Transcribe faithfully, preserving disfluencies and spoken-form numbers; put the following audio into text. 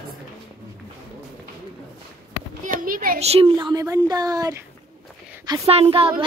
शिमला में बंदर, हसान का।